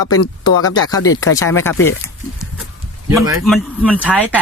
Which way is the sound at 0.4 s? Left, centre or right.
Centre.